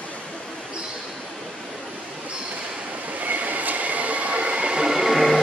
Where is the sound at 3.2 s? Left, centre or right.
Right.